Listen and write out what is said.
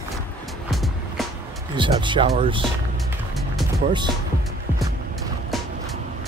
These have showers, of course.